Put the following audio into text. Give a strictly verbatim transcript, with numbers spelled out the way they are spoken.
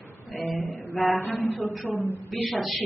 و همینطور چون بیش از.